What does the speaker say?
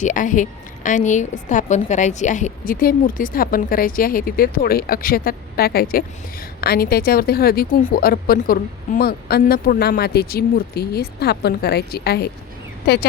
आहे आणि स्थापन करायची आहे. जिथे मूर्ती स्थापन करायची आहे तिथे थोडे अक्षता टाकायचे आणि त्याच्यावरती हळदी कुंकू अर्पण करून मग अन्नपूर्णा मातेची मूर्ती ही स्थापन करायची आहे. त्याच्या.